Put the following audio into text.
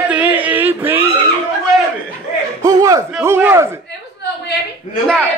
D-E-P-E. Who was it? Who was it? It was Lil Webbie. Nah.